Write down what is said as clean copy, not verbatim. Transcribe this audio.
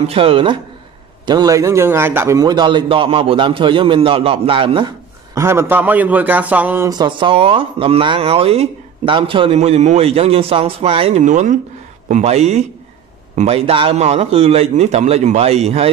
ឈើណា។ អញ្ចឹងលេខហ្នឹងយើងអាចដាក់ពី1ដល់លេខ10មក ព្រោះដើមឈើយើងមានដល់10ដើមណា។ ហើយបន្ទាប់មកយើងធ្វើការសង់សសរតំណាងឲ្យដើមឈើនីមួយៗ។ អញ្ចឹងយើងសង់ស្វាយចំនួន8ដើមមកណា គឺលេខនេះត្រឹមលេខ8ហើយ។